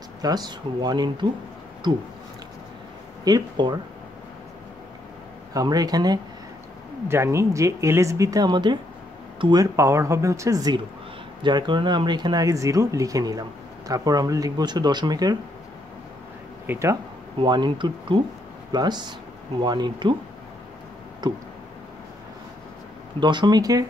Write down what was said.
Plus 1 into 2। এরপর আমরা এখানে জানি যে এলএসবিতে আমাদের 2 এর পাওয়ার হবে হচ্ছে 0, যার কারণে আমরা এখানে আগে 0 লিখে নিলাম। তারপর আমরা লিখব হচ্ছে দশমিকের এটা 1 into 2 plus 1 into 2। দশমিকের।